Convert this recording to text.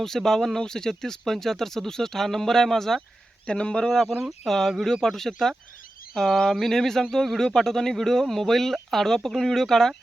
952 936 7567 हा नंबर आहे माझा. त्या नंबरवर आपण व्हिडिओ पाठवू शकता. मी नेहमी सांगतो, व्हिडिओ पाठवताना व्हिडिओ मोबाईल आडवा पकडून व्हिडिओ काढा.